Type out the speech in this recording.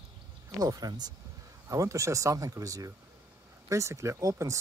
Hello friends, I want to share something with you. Basically, open